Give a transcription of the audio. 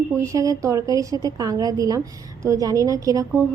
পুঁই শাকের তরকারির সাথে কাঁকড়া দিলাম, তো জানি না কীরকম।